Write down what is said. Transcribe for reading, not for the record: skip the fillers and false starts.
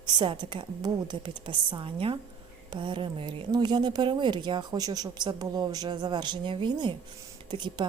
Все-таки буде підписання перемир'я. Ну, я не перемир'я, я хочу, щоб це було вже завершення війни. Такий.